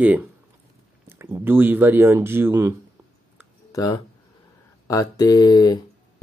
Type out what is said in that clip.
Do i variando de 1, tá? Até.